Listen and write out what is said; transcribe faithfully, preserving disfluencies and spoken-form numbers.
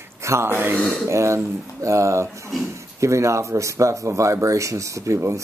kind and uh, giving off respectful vibrations to people.